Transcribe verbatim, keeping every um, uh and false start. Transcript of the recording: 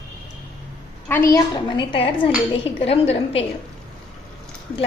आणि याप्रमाणे तयार झालेले हे गरम गरम पेय.